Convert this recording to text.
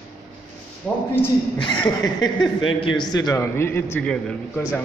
Bon appétit. Thank you. Sit down. We eat together because I'm.